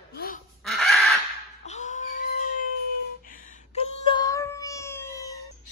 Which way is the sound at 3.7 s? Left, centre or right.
Centre.